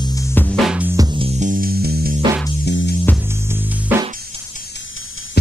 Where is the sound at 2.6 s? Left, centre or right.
Left.